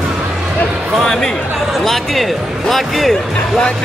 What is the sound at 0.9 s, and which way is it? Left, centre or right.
Speech, centre.